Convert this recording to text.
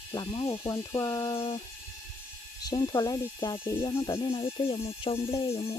Làm món của hoàn thua sen thua lấy đi cha chị yên nó tới đây nó ít thứ một trông lê một.